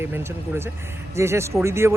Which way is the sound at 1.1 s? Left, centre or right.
Centre.